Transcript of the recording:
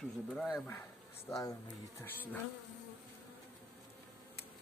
Забираємо, ставимо її теж сюди.